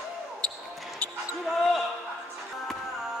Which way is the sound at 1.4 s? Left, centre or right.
Centre.